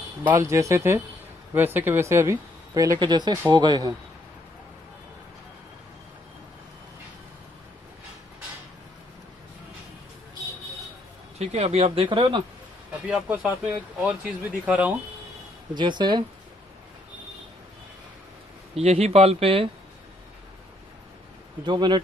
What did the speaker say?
बाल जैसे थे वैसे के वैसे अभी पहले के जैसे हो गए हैं। ठीक है, अभी आप देख रहे हो ना। अभी आपको साथ में एक और चीज़ भी दिखा रहा हूँ, जैसे यही बाल पे जो मैंने